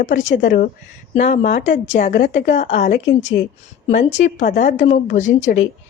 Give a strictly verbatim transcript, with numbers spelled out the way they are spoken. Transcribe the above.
పరిచెదరు. నా మాట జాగ్రత్తగా ఆలకించి మంచి పదార్థము భుజించుడి.